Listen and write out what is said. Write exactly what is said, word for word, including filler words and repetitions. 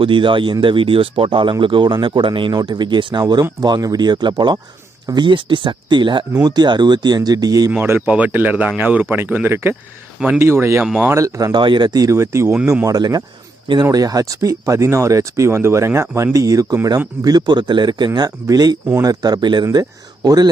புதிதாக எந்த வீடியோஸ் போட்டாலும் உங்களுக்கு உடனுக்குடனே நோட்டிஃபிகேஷனாக வரும். வாங்க, வீடியோக்குள்ளே போகலாம். விஎஸ்டி சக்தியில் நூற்றி அறுபத்தி அஞ்சு DI model power tiller தாங்க விற்பனைக்கு வந்திருக்கு. வண்டியுடைய மாடல் ரெண்டாயிரத்தி இருபத்தி ஒன்று மாடலுங்க. இதனுடைய ஹெச்பி பதினாறு ஹெச்பி வந்து வருங்க. வண்டி இருக்கும் இடம் விழுப்புரத்தில் இருக்குங்க. விலை ஓனர் தரப்பிலிருந்து ஒரு.